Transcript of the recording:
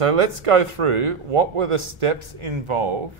So let's go through what were the steps involved.